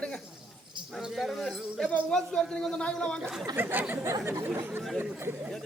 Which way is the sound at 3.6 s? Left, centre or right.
Right.